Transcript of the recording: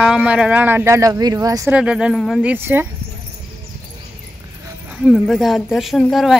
આ અમારા રાણા દાદા વીર વાસરા દાદાનું મંદિર છે. અમે બધા દર્શન કરવા.